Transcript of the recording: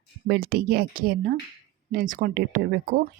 ಬೆಳ್ತಿಗೆ ಅಕ್ಕಿಯನ್ನು ನೆನೆಸ್ಕೊಂಡಿಟ್ಟಿರಬೇಕು.